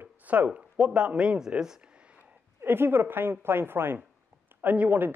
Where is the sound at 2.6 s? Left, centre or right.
Right.